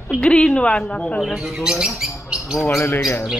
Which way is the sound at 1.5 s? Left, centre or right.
Centre.